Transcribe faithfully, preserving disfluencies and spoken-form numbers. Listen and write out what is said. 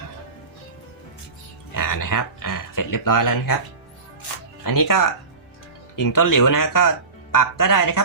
อ่านะครับอ่าเสร็จเรียบร้อยแล้วนะครับ อันนี้ก็ กิ่งต้นหลิวนะก็ปักก็ได้นะครับ